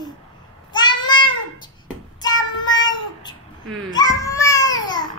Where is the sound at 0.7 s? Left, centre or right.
Centre.